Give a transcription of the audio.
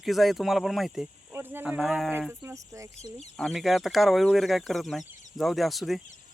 चुकीचं आहे, तुम्हाला पण माहिती आहे. ओरिजिनल वापरायचंच नसतो ॲक्च्युली. आम्ही काय आता कारवाई वगैरे काय करत नाही, जाऊ दे, असू दे.